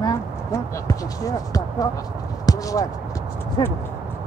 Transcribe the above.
Man, look, here, back up, turn away. Pivot.